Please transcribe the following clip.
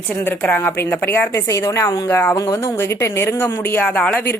வச்சிருந்திருக்கிறாங்க. அப்படி இந்த பரிகாரத்தை செய்தோடனே அவங்க வந்து உங்ககிட்ட நெருங்க முடியாத அளவிற்கு.